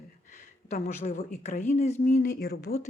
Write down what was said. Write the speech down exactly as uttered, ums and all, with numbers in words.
Там, можливо, і країни зміни, і роботи.